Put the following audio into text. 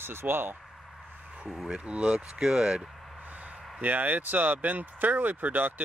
As well. Ooh, it looks good. Yeah, it's been fairly productive.